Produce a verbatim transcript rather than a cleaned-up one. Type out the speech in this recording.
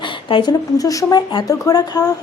তাই জন্য পুজোর সময় এত ঘোরা খাওয়া।